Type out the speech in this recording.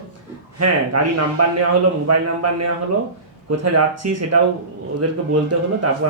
হ্যাঁ, গাড়ি নাম্বার নেওয়া হলো, মোবাইল নাম্বার নেওয়া হলো, কোথায় যাচ্ছি সেটাও ওদেরকে বলতে হলো। তারপর।